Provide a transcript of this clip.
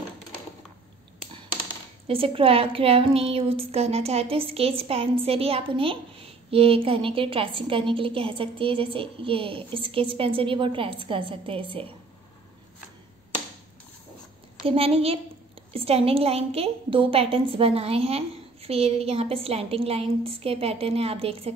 जैसे क्रेयॉन नहीं यूज़ करना चाहते तो स्केच पेन से भी आप उन्हें ये करने के लिए, ट्रेसिंग करने के लिए कह सकती है। जैसे ये स्केच पेन से भी वो ट्रेस कर सकते हैं इसे। तो मैंने ये स्टैंडिंग लाइन के दो पैटर्न्स बनाए हैं। फिर यहाँ पे स्लैंटिंग लाइंस के पैटर्न है, आप देख सकते।